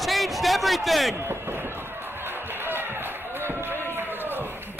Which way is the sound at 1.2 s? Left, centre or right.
Right.